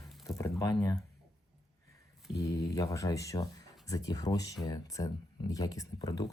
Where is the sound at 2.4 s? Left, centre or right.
Centre.